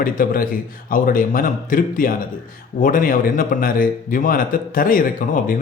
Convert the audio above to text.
அடித்த பிறகு அவருடைய மனம் திருப்தியானது. உடனே அவர் என்ன பண்ணாரு, விமானத்தை தரை இறக்கணும் அப்படின்னு.